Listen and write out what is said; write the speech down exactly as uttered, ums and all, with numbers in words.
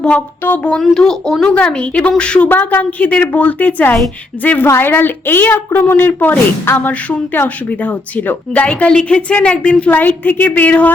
ভক্ত, বন্ধু, অনুগামী এবং শুভাকাঙ্ক্ষীদের বলতে চাই যে ভাইরাল এই আক্রমণের পরে আমার শুনতে অসুবিধা হচ্ছিল। গায়িকা লিখেছেন, একদিন ফ্লাইট থেকে বের হওয়া।